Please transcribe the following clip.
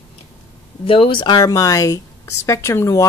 Those are my Spectrum Noir.